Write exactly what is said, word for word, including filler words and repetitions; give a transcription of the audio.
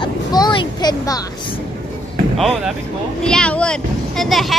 A bowling pin boss. Oh, that'd be cool. Yeah, it would. And the head.